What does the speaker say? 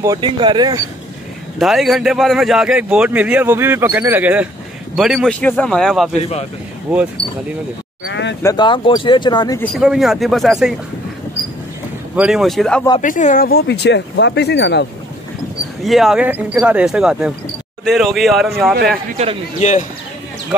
Boating कर रहे हैं, 2.5 घंटे बाद हमें जाके एक बोट मिली है, वो भी पकड़ने लगे थे, बड़ी मुश्किल से हम आया वापस। वो खाली ना नाकाम कोशिश चलानी किसी को भी नहीं आती, बस ऐसे ही बड़ी मुश्किल। अब वापस नहीं जाना, वो पीछे है, वापस नहीं जाना। अब ये आ गए, इनके साथ रेस लगाते हैं। देर हो गई यार, हम यहाँ पे हैं। ये।